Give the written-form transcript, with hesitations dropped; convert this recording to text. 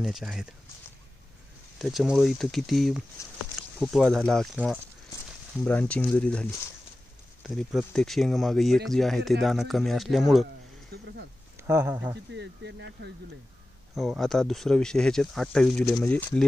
महिन्याचे आहेत. त्याच्यामुळं इथं किती फुटवा झाला किंवा ब्रांचिंग जरी झाली तरी प्रत्येक शेंगमागं एक जे आहे ते दाणा कमी असल्यामुळं. हां हां हां हो. आता दुसरा विषय ह्याच्यात 28 जुलै म्हणजे.